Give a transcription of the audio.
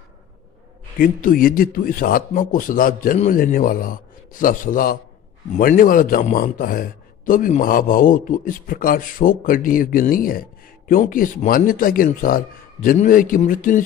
किंतु यदि तू इस आत्मा को सदा जन्म लेने वाला तथा सदा मरने वाला मानता है तो भी महाभावो तू इस प्रकार शोक करने योग्य नहीं है, क्योंकि इस मान्यता के अनुसार जन्मे की मृत्यु।